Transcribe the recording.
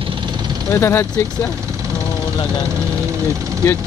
Pwede na chicks ah. Oo, laga.